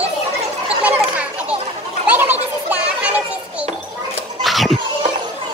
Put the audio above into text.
Tikman ko siya again. By the way, this is the ham and cheese flavor.